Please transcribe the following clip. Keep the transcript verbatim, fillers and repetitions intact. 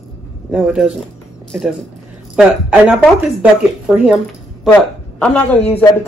No, it doesn't. It doesn't. But, and I bought this bucket for him, but I'm not gonna use that because